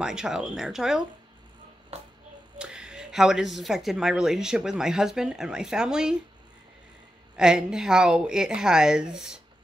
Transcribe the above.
My child and their child. How it has affected my relationship with my husband and my family. And how it has